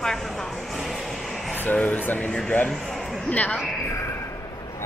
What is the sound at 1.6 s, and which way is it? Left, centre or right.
A woman's voice, left.